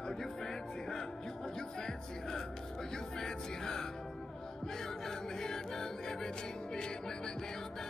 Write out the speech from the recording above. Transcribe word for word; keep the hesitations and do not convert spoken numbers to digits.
Oh, you fancy, huh? You, you fancy, huh? Oh, you fancy, huh? Nails done, hair done, everything did, nails done.